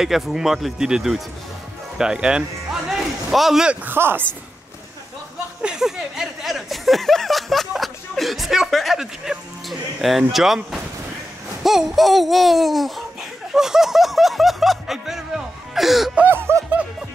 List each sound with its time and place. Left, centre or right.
0.0 s speech: centre
3.8 s speech: right
5.6 s speech: centre
13.5 s music: centre
16.3 s snicker: right